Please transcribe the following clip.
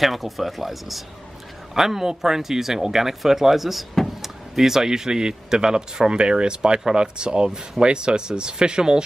Chemical fertilizers. I'm more prone to using organic fertilizers. These are usually developed from various byproducts of waste, such as fish emulsion.